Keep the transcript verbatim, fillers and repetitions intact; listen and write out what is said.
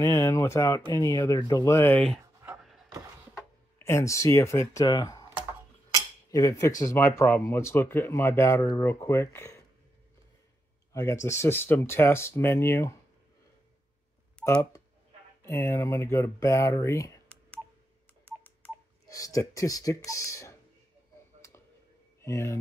In without any other delay and see if it uh, if it fixes my problem. Let's look at my battery real quick. I got the system test menu up, and I'm gonna go to battery, statistics, and